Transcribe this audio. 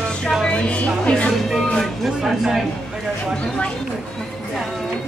Strawberry, pineapple, blue wine.